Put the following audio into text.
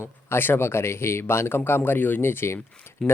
अशा प्रकारे हे बांधकाम कामगार योजनेचे.